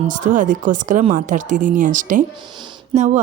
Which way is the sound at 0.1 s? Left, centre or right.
Right.